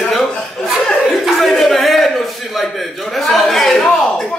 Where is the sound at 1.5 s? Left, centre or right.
Centre.